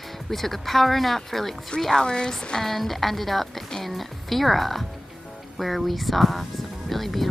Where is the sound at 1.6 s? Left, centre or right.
Left.